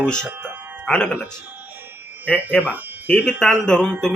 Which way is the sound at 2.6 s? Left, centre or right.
Right.